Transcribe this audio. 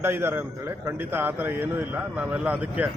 ಇದ್ದಾರೆ ಅಂತೇಳಿ. ಖಂಡಿತ ಆ ಥರ ಏನೂ ಇಲ್ಲ. ನಾವೆಲ್ಲ ಅದಕ್ಕೆ.